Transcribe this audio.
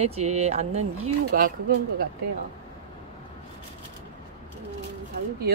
내지 않는 이유가 그건 것 같아요. 다육이.